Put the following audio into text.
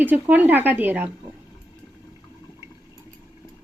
কিছুক্ষণ ঢাকা দিয়ে রাখবো।